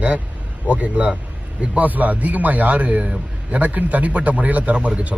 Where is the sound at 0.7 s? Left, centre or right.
Right.